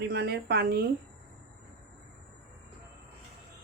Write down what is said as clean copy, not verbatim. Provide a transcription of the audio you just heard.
পরিমাণের পানি।